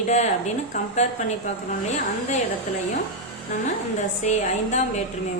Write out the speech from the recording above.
அப்படின்னு கம்பேர் பண்ணி பார்க்குறோம் இல்லையா, அந்த இடத்துலையும் நம்ம இந்த சே ஐந்தாம் வேற்றுமை.